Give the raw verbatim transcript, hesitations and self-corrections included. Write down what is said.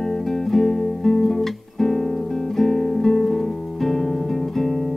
(no speech)